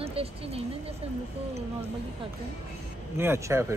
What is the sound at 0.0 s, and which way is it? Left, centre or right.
Speech, centre.